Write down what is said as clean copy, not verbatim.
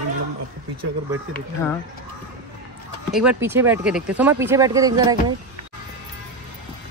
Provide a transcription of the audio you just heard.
आपको पीछे अगर बैठ के देखते। हाँ, एक बार पीछे बैठ के देखते। सोमा पीछे बैठ के देख जरा एक मिनट।